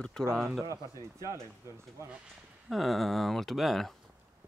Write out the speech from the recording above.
Strutturando. Solo la parte iniziale, questo qua no. Ah, molto bene.